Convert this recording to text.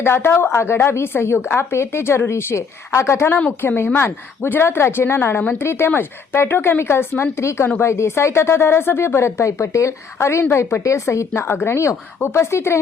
દાતાઓ આગળ આવી સહયોગ આપે તે જરૂરી છે. આ કથાના મુખ્ય મહેમાન ગુજરાત રાજ્યના નાણામંત્રી તેમજ પેટ્રોકેમિકલ્સ મંત્રી કનુભાઈ દેસાઈ તથા ધારાસભ્ય ભરતભાઈ પટેલ, અરવિંદભાઈ પટેલ સહિતના અગ્રણીઓ ઉપસ્થિત.